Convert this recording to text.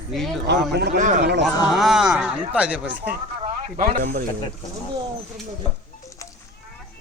నీళ్ళు అంతా అదే పరిస్థితి.